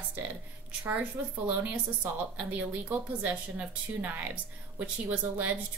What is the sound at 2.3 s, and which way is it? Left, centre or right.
Speech, right.